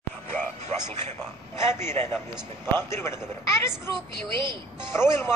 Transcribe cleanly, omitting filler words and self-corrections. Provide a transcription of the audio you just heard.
Ras Al Khaimah. Happy Land Amusement Park, Thiruvananthapuram. Aris Group UAE. Royal.